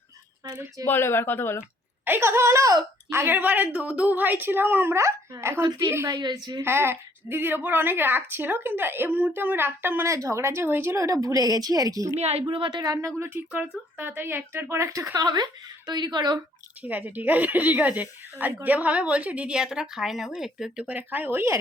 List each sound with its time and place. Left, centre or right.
0.9 s speech: left
2.0 s a woman's voice: right
4.9 s a woman's voice: right
6.1 s a woman's voice: right
6.6 s a woman's voice: right
10.1 s a woman's voice: right
10.9 s speech: right
13.1 s a woman's voice: right
13.5 s speech: right
14.8 s speech: right
15.1 s a woman's voice: right
16.8 s speech: right; by 20.8 s centre
20.8 s speech: right